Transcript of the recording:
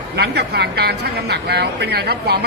หลังจากผ่านการชั่งน้ำหนักแล้วเป็นไงครับความ